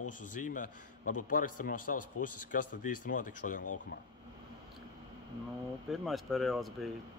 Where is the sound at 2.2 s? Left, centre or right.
Left.